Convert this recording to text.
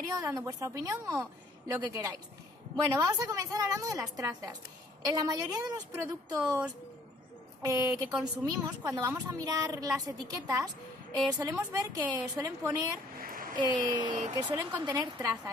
Dando vuestra opinión o lo que queráis. Bueno, vamos a comenzar hablando de las trazas. En la mayoría de los productos que consumimos, cuando vamos a mirar las etiquetas, solemos ver que suelen poner, que suelen contener trazas.